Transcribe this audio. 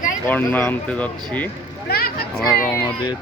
কন্যা আনতে যাচ্ছি। আমরা রওনা দিয়ে।